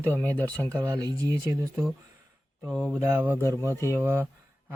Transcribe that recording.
તો અમે દર્શન કરવા લઈ જઈએ છીએ દોસ્તો. તો બધા હવે ઘરમાંથી હવે.